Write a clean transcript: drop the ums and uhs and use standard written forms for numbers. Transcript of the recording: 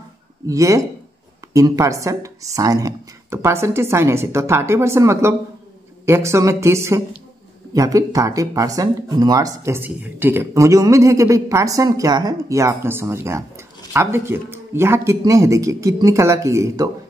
ये in percent sign है, तो परसेंटेज साइन ऐसे, तो 30% मतलब 100 में 30 है या फिर 30% इनवर्स ऐसी है, ठीक है। मुझे उम्मीद है कि भाई परसेंट क्या है ये आपने समझ गया। अब देखिए यहाँ कितने हैं, देखिए कितनी कलर की गई है, तो।